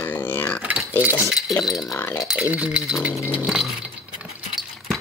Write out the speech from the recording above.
Tigas, lama-lama.